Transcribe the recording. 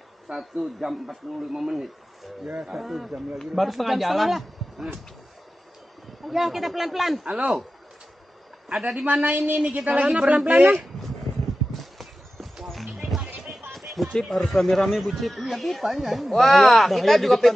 1 jam 45 menit. Ya, 1 jam lagi. Baru setengah jalan. Ya, kita pelan-pelan. Halo. Ada di mana ini? Ini kita lagi berhenti. Pelan-pelan. Bucip harus rame-rame, Bucip. Iya, pipanya. Wah, kita juga.